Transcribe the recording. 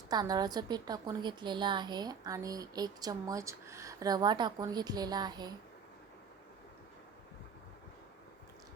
तांदळाचं पीठ टाकून घेतलेलं आहे आणि 1 चम्मच रवा टाकून घेतलेला आहे.